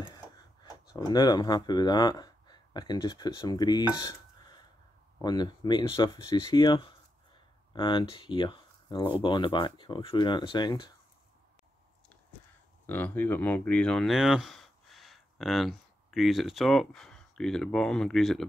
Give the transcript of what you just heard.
So now that I'm happy with that, I can just put some grease on the mating surfaces here and here, and a little bit on the back. I'll show you that in a second. So a wee bit more grease on there, and grease at the top, grease at the bottom, and grease at the